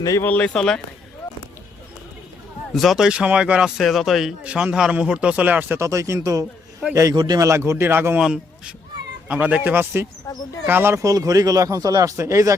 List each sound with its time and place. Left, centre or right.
0.2 s speech: left
0.4 s speech: centre
2.7 s a man's voice: centre
3.8 s speech: centre
4.4 s a man's voice: centre
5.8 s speech: right
7.1 s speech: right
7.3 s speech: right
8.2 s a man's voice: centre
9.7 s speech: right
10.9 s speech: right
12.1 s speech: right